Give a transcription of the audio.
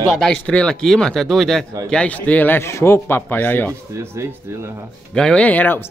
Da estrela aqui, mano, tá doido, é? Que a estrela é show, papai, aí, ó. Estrela, 6 estrelas, aham. Ganhou, hein? Era.